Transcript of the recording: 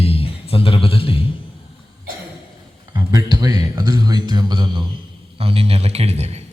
ಈ ಸಂದರ್ಭದಲ್ಲಿ ಆ ಬೆಟ್ಟವೇ ಅದುರಿ ಹೋಯಿತು ಎಂಬುದನ್ನು ನಾವು ನಿನ್ನೆಲ್ಲ ಕೇಳಿದ್ದೇವೆ.